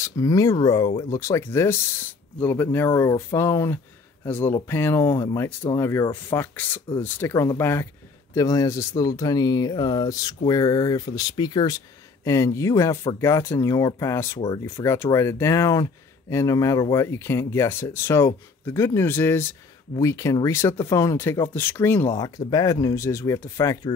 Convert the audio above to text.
Miro, it looks like this, a little bit narrower phone, has a little panel. It might still have your Phoxx sticker on the back. Definitely has this little tiny square area for the speakers. And you have forgotten your password. You forgot to write it down, and no matter what, you can't guess it. So the good news is we can reset the phone and take off the screen lock. The bad news is we have to factory